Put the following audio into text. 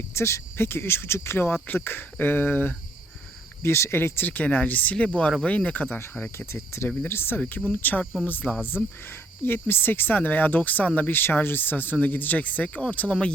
Peki 3,5 kW'lık bir elektrik enerjisiyle bu arabayı ne kadar hareket ettirebiliriz? Tabii ki bunu çarpmamız lazım. 70-80 veya 90'la bir şarj istasyonuna gideceksek ortalama.